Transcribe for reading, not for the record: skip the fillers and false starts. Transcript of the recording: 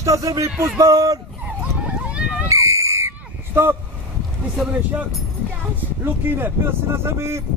Na zemi, pust balón! Stop! Ty se jmenuješ jak? Lukáš. Lukíne, byl jsi na zemi.